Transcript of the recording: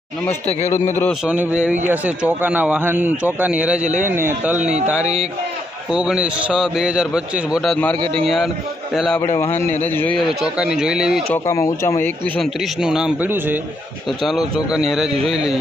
નમસ્તે ખેડૂત મિત્રો, સોનીભાઈ આવી ગયા છે ચોકાના વાહન ચોકાની હરાજી લઈને. તલની તારીખ 19/6/2025, બોટાદ માર્કેટિંગ યાર્ડ. પહેલાં આપણે વાહનની હરાજી જોઈએ, હવે ચોકાની જોઈ લેવી. ચોકામાં ઊંચામાં 2130નું નામ પડ્યું છે. તો ચાલો, ચોકાની હરાજી જોઈ લઈએ.